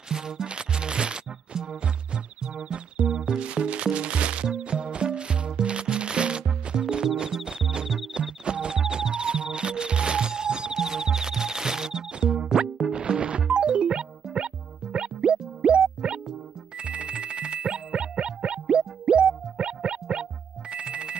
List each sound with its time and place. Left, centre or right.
0.1 s music: centre
7.2 s cricket: centre
8.1 s music: right
16.7 s ringtone: right